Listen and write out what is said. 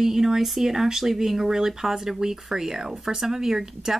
You know, I see it actually being a really positive week for you. For some of you, you're